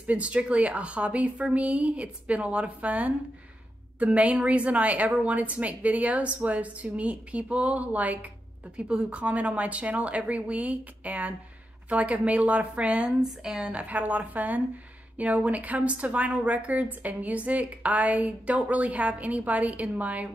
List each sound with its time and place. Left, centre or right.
0.0 s a woman's voice: right
13.7 s a woman's voice: right